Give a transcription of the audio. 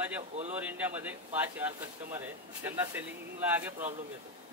माझे all over इंडियामध्ये 5000 customer आहे, त्यांना सेलिंगला आगे प्रॉब्लेम येतो.